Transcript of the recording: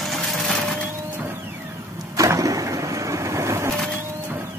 (no speech)